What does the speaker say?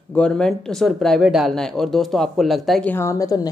Government sorry private डालना है। और दोस्तों आपको लगता है कि हाँ हमें तो